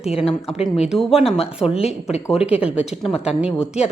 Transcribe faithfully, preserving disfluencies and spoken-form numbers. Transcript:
தீரணும் அப்படின்னு மெதுவாக நம்ம சொல்லி இப்படி கோரிக்கைகள் வச்சுட்டு நம்ம தண்ணி ஊற்றி அதை.